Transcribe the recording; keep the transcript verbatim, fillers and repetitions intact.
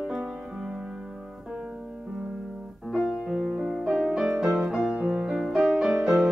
(no speech)